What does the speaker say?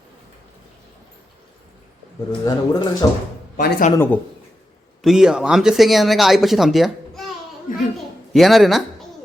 बरोबर झालं, उरकलं का शाहू? पाणी सांडू नको. तू आमच्या संग येणार नाही का आईपाशी थांबते? येणार आहे ना?